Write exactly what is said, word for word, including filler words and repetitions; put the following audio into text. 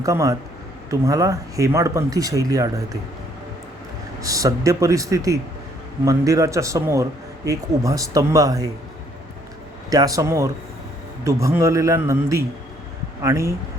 बांधकामात तुम्हाला हेमाडपंथी शैली आढळते. सद्य परिस्थितीत मंदिराच्या समोर एक उभा स्तंभ आहे. त्यासमोर दुभंगलेला नंदी आणि.